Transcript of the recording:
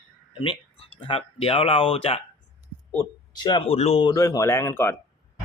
แบบนี้นะครับ เดี๋ยวเราจะ อุดเชื่อมอุดรูด้วยหัวแรงกันก่อน